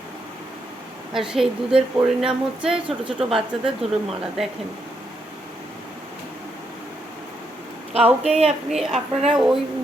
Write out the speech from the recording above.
আর সেই দুধের পরিণাম হচ্ছে ছোট ছোট বাচ্চাদের ধরে মারা। দেখেন, কাউকেই আপনারা ওই।